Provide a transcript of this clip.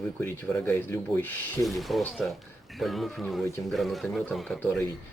Выкурить врага из любой щели, просто пальнув в него этим гранатометом, который